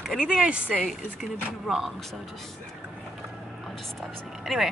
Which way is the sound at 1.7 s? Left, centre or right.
Centre.